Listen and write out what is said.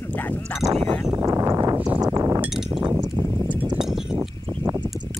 Chạy xuống đầm kia kìa.